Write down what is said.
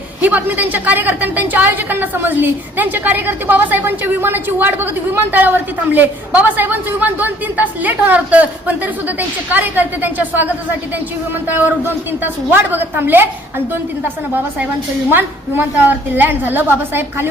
ही बातमी त्यांच्या कार्यकर्त्यांना, त्यांच्या आयोजकांना समजली. त्यांचे कार्यकर्ते बाबासाहेबांच्या विमानाची वाट बघत विमानतळावरती थांबले. बाबासाहेबांचं विमान 2-3 तास लेट होणार होतं, पण तरी सुद्धा त्यांचे कार्यकर्ते त्यांच्या स्वागतासाठी त्यांची विमानतळावर 2-3 तास वाट बघत थांबले आणि 2-3 तासानं बाबासाहेबांचं विमान विमानतळावरती लँड झालं. बाबासाहेब खाली.